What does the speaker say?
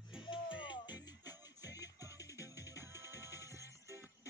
Aw.